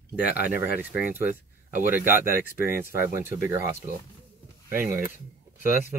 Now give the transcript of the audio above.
that I never had experience with. I would have got that experience if I went to a bigger hospital. But anyways, so that's been.